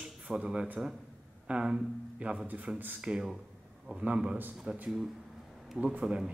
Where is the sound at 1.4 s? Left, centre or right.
Centre.